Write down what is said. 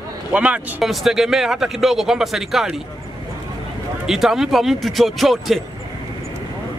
Wa maji. Msitegemee hata kidogo kwamba serikali itampa mtu chochote.